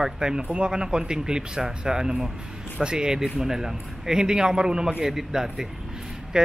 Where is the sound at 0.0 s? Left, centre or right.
Centre.